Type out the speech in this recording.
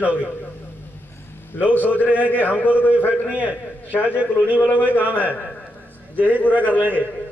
होगी। लोग सोच रहे हैं कि हमको तो कोई इफेक्ट नहीं है, शायद ये कॉलोनी वालों का ही काम है, यही पूरा कर लेंगे।